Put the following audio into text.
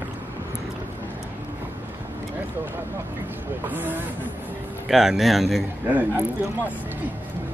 That's so hot, my feet sweating. God damn, nigga. That ain't I feel my feet.